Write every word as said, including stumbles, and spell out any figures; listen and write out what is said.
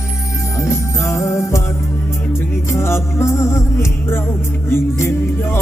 หลับตาฝัน ถึงภาพบ้านเรายิ่งเห็นยอด